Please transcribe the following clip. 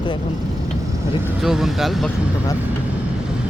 তো এখন ঋতু যৌবনকাল, বসন্তকাল।